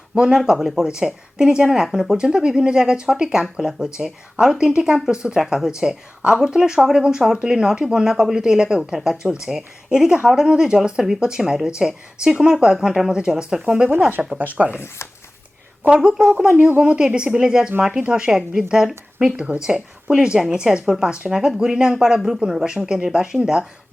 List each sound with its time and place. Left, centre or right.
0.1 s speech: centre
14.3 s speech: right
14.7 s speech: left
15.9 s speech: centre
16.6 s speech: right
17.0 s speech: centre